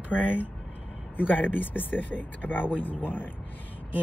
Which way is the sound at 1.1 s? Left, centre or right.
Left.